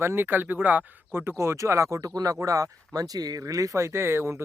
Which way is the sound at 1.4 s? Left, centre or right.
Right.